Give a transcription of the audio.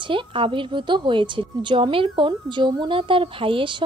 আবির্ভূত হয়েছে। যমের বোন যমুনা তার ভাইয়ের।